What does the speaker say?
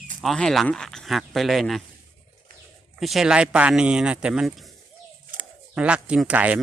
เอาให้หลังหักไปเลยนะ ไม่ใช่ไร้ปานีนะแต่มันลักกินไก่